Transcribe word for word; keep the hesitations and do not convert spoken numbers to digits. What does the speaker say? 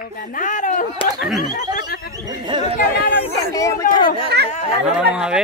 Ganaron. Vamos a ver.